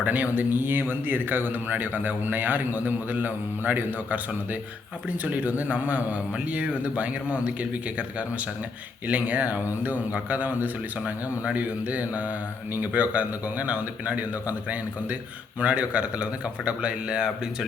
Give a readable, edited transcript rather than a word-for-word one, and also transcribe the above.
உடனே வந்து நீயே வந்து எதுக்காக வந்து முன்னாடி உட்காந்த, உன்னை யார் இங்கே வந்து முதல்ல முன்னாடி வந்து உட்கார சொன்னது அப்படின்னு சொல்லிட்டு வந்து நம்ம மல்லியவே வந்து பயங்கரமாக வந்து கேள்வி கேட்கறதுக்கு ஆரம்பிச்சிட்டாருங்க. இல்லைங்க, அவன் வந்து உங்கள் அக்கா தான் வந்து சொல்லி சொன்னாங்க, முன்னாடி வந்து நான் நீங்கள் போய் உட்காந்துக்கோங்க, நான் வந்து பின்னாடி வந்து உட்காந்துக்கிறேன், எனக்கு வந்து முன்னாடி உட்காரத்துல வந்து கம்ஃபர்டபுளாக இல்லை அப்படின்னு சொல்லி.